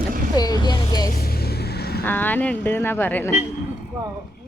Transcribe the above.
നമുക്ക് പേടിയാണ് ഗൈസ്, ആന ഉണ്ട് എന്നാ പറയണേ.